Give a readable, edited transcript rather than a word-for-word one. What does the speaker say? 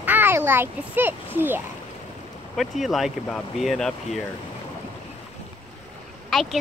I like to sit here. What do you like about being up here? I can